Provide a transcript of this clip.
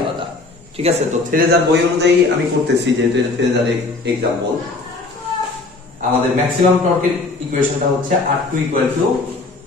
আলাদা, ঠিক আছে? তো থেরেজার বই অনুযায়ী আমি করতেছি, যেহেতু এটা থেরেজার এক্সাম্পল। আমাদের ম্যাক্সিমাম টর্কের ইকুয়েশনটা হচ্ছে R2 equal to